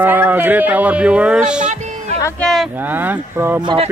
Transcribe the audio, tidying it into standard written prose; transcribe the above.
Greet our viewers. Oke. Ya, from.